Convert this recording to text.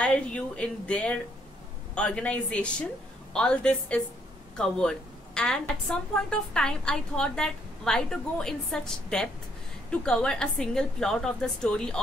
You in their organization. All this is covered. And at some point of time I thought that why to go in such depth to cover a single plot of the story.